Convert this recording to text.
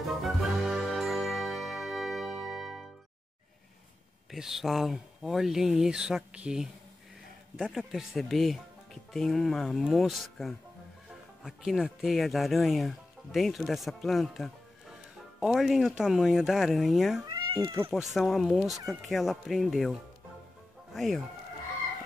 Pessoal, olhem isso aqui. Dá pra perceber que tem uma mosca aqui na teia da aranha, dentro dessa planta? Olhem o tamanho da aranha em proporção à mosca que ela prendeu. Aí, ó.